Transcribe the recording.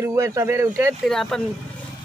हुए सवेरे उठे, फिर अपन।